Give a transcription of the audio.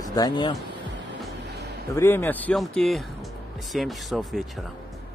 Здание. Время съемки 7 часов вечера.